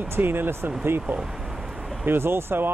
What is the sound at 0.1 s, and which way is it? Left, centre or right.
Speech, right.